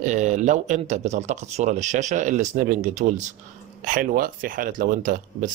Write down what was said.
لو انت بتلتقط صورة للشاشة، ال Snipping Tools حلوة في حالة لو انت.